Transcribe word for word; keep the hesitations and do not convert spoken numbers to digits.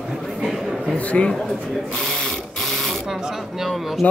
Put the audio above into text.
You see?